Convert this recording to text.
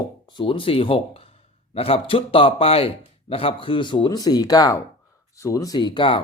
046 นะครับชุดต่อไปนะครับคือ 049 049